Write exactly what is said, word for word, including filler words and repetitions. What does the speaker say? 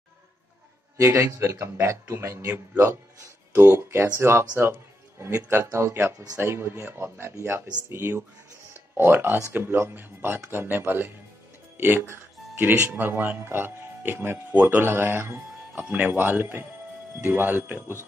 Hey guys, welcome back to my new blog. तो कैसे हो आप सब? उम्मीद करता हूँ कि आप सब सही हो गए और मैं भी यहाँ पे सही हूँ। और आज के ब्लॉग में हम बात करने वाले हैं एक कृष्ण भगवान का एक मैं फ़ोटो लगाया हूँ अपने वाल पे, दीवार पे। उस।